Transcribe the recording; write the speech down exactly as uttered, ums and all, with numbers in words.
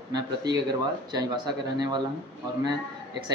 मैं प्रतीक अग्रवाल चाईबासा का रहने वाला हूं और मैं।